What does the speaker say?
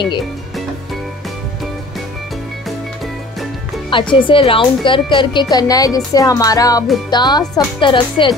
अच्छे से राउंड कर करके करना है, जिससे हमारा भुट्टा सब तरफ से।